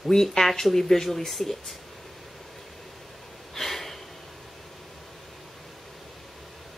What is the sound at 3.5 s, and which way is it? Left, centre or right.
Gasp, centre.